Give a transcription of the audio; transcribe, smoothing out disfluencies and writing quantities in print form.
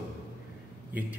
YouTube.